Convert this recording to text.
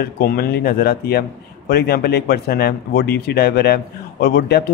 Commonly नज़र आती है। फॉर एग्जांपल एक पर्सन है, वो deep sea diver है और वो डेप्थ।